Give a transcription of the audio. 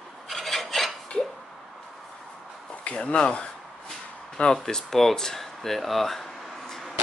Okay, and now these bolts, they are.